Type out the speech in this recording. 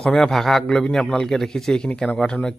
অসমীয়া ভাষাক লৈ পিনি আপোনালোকে দেখিছে এইখিনি কেনেকুৱা ধৰণৰ।